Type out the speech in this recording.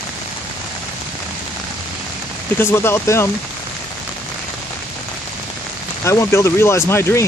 Because without them, I won't be able to realize my dream.